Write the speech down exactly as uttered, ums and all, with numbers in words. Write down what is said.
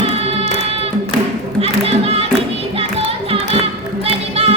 अर्थवाहिनीचा तो छावा.